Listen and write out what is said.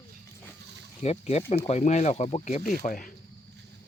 เก็บเก็บมันข่อยเมื่อยแล้วข่อยบ่เก็บดิข่อย